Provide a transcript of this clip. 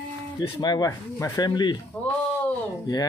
This is my wife, my family. Oh. Yeah.